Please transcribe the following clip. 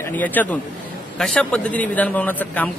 आणि याच्यातून कशा पद्धतीने विधानभवनाचं काम.